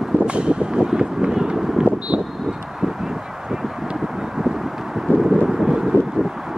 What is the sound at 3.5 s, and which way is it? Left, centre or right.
Vehicle, centre.